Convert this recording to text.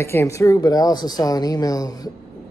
I came through, but I also saw an email.